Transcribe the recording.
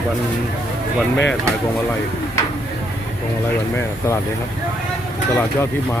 วันแม่ถ่ายพวงมาลัย พวงมาลัยวันแม่ตลาดนี้ครับ ตลาดยอดที่มา